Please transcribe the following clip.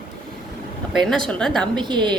அப்போ என்ன சொல்கிறேன், இந்த அம்பிகையை